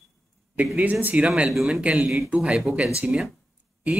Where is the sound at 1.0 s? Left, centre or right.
Right.